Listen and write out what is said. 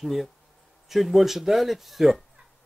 Нет. Чуть больше дали, все.